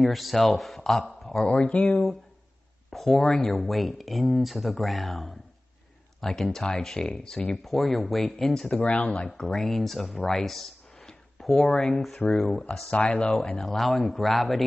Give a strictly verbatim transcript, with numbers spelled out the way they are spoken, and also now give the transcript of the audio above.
Yourself up, or are you pouring your weight into the ground, like in Tai Chi? So you pour your weight into the ground like grains of rice, pouring through a silo and allowing gravity.